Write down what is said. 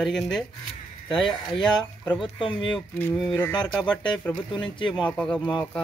జరిగింది. అయ్యా ప్రభుత్వం మీరున్నారు కాబట్టి ప్రభుత్వం నుంచి మాకు ఒక.